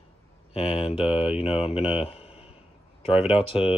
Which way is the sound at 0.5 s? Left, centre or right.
Left.